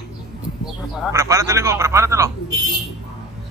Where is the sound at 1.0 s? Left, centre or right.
Centre.